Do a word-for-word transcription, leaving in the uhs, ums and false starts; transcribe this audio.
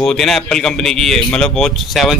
वो होती है ना एप्पल कंपनी की, ये मतलब वॉच सेवन।